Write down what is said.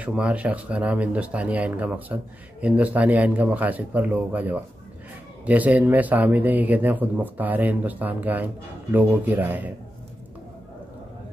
शुमार शख्स का नाम, हिंदुस्तानी आइन का मकसद, हिंदुस्तानी आइन का मकासिद पर लोगों का जवाब। जैसे इनमें शामिल है, ये कहते हैं ख़ुद मुख्तार है हिंदुस्तान का आइन, लोगों की राय है।